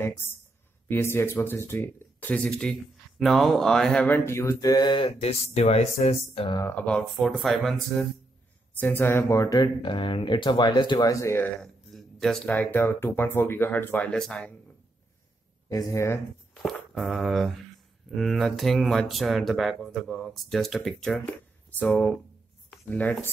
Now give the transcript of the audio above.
X, PS3, Xbox 360. Now I haven't used this devices about 4 to 5 months since I have bought it, and it's a wireless device, just like the 2.4 gigahertz wireless is here. Nothing much at the back of the box, just a picture. So let's